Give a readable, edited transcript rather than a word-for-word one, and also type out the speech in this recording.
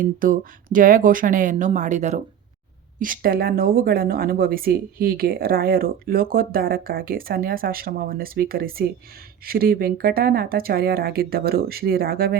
ನಿಂತು ಜಯಘೋಷಣೆಯನ್ನು ಮಾಡಿದರು. ಇಷ್ಟೆಲ್ಲ ನೋವುಗಳನ್ನು ಅನುಭವಿಸಿ ಹೀಗೆ ರಾಯರು ಲೋಕೋದ್ಧಾರಕ್ಕಾಗಿ ಸನ್ಯಾಸಾಶ್ರಮವನ್ನು ಸ್ವೀಕರಿಸಿ ಶ್ರೀ ವೆಂಕಟನಾಥಾಚಾರ್ಯರಾಗಿದ್ದವರು ಶ್ರೀ ರಾಘವೇಂದ್ರ.